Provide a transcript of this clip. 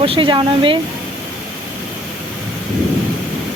অবশ্যই জানাবে।